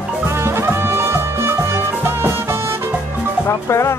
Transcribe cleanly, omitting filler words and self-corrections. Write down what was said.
San Pedrano.